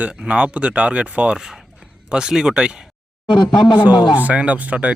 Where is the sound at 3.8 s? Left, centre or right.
Right.